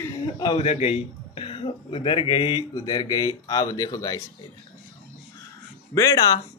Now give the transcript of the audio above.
अब उधर गई, उधर गई, उधर गई। अब देखो गाइस, बेटा।